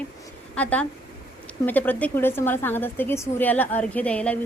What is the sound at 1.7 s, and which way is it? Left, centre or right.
A woman's voice, centre.